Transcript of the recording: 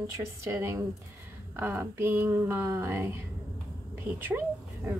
Interested in being my patron.